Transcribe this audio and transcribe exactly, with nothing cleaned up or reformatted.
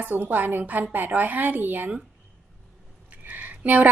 สูงกว่า หนึ่งพันแปดร้อยห้า เหรียญ แนว